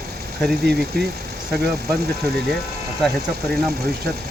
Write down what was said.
खरेदी विक्री सगळं बंद ठेवलेली आहे. आता ह्याचा परिणाम भविष्यात.